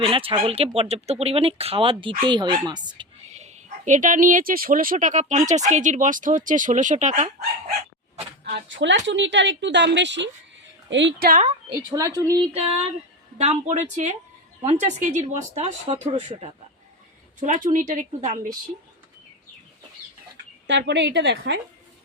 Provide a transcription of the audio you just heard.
না, ছাগলকে পর্যাপ্ত পরিমাণে খাবার দিতেই হবে মাস্ট। এটা নিয়েছে 1600 টাকা, 50 কেজির বস্তা হচ্ছে 1600 টাকা। আর ছোলা চুনিটার একটু দাম বেশি। এই ছোলা চুনিটার দাম পড়েছে 50 কেজির বস্তা 1700 টাকা। ছোলা চুনিটার একটু দাম বেশি। তারপরে এটা দেখায়।